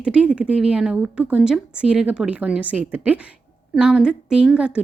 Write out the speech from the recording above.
இதுக்கு தேவையான உப்பு கொஞ்சம், சீரக பொடி கொஞ்சம் சேர்த்துட்டு நான் வந்து தேங்காய்.